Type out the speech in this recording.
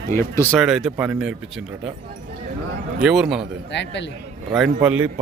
Left side అయితే పని నేర్పించిండ్రట. ఏ ఊరు మనది? రాయనపల్లి. రాయనపల్లి.